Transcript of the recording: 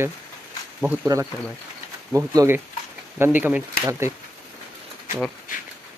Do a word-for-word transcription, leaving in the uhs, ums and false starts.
बहुत बुरा लगता है भाई, बहुत लोग गंदी कमेंट डालते और।